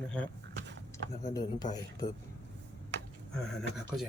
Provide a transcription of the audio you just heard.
นะฮะ แล้วก็เดินขึ้นไปปึ๊บ นะครับก็จะ